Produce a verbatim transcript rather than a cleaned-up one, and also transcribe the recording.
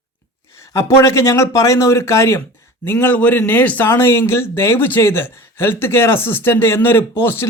അപ്പോഴൊക്കെ ഞങ്ങൾ പറയുന്ന ഒരു കാര്യം, നിങ്ങൾ ഒരു നേഴ്സാണ് എങ്കിൽ ദയവ് ചെയ്ത് health care assistant എന്നൊരു പോസ്റ്റിൽ.